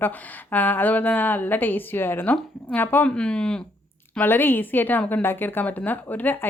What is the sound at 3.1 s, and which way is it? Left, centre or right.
Speech, centre.